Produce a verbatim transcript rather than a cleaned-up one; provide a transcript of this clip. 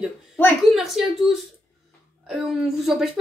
Ouais. Du coup, merci à tous. Euh, on vous empêche pas.